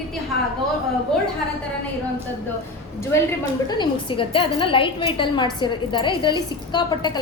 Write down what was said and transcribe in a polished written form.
ರೀತಿ ಗೋಲ್ಡ್ ಹಾರ ಥರನೇ ಇರುವಂಥದ್ದು ಜ್ಯುವೆಲ್ರಿ ಬಂದ್ಬಿಟ್ಟು ನಿಮಗೆ ಸಿಗುತ್ತೆ. ಅದನ್ನು ಲೈಟ್ ವೆಯ್ಟಲ್ಲಿ ಮಾಡಿಸಿದ್ದಾರೆ. ಇದರಲ್ಲಿ ಸಿಕ್ಕಾಪಟ್ಟೆ.